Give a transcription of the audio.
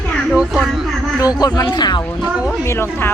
ดูคนมันเห่านะโอ้มีรองเท้า